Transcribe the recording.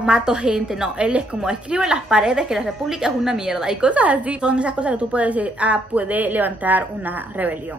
Mato gente, no, él es como escribe en las paredes que la república es una mierda y cosas así. Son esas cosas que tú puedes decir, ah, puede levantar una rebelión.